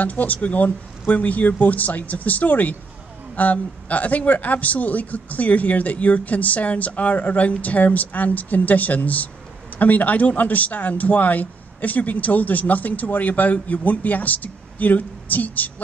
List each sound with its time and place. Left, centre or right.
0.0 s a man's voice: left